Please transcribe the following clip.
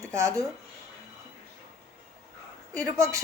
కాదు. ఇరుపక్ష.